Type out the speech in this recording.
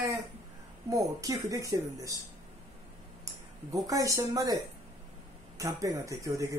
円もう寄付できてるんです。5回戦までキャンペーンが適用できる。